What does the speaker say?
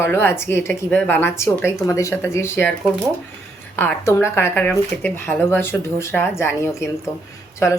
চলো আজকে এটা কীভাবে বানাচ্ছি ওটাই তোমাদের সাথে আজকে শেয়ার করব। আর তোমরা কারা কারা এরকম খেতে ভালোবাসো ধোসা জানিও কিন্তু। চলো।